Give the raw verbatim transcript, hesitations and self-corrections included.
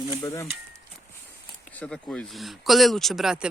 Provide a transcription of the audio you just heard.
Наберемо ще такої землі. Коли лучше брати?